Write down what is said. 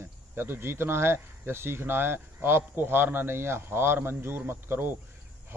या तो जीतना है या सीखना है, आपको हारना नहीं है। हार मंजूर मत करो।